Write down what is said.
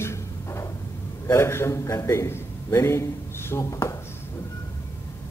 Collection contains many suktas.